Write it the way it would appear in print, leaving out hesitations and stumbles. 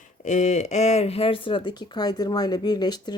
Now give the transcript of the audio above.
Eğer her sıradaki kaydırmayla birleştirir.